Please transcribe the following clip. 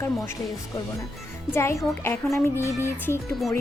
মশলা use করব না। যাই হোক, এখন আমি দিয়ে দিয়েছি একটু মরিচ।